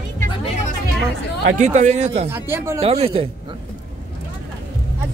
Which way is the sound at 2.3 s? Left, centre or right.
Centre.